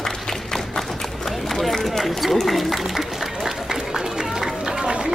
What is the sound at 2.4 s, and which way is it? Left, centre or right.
Speech, centre.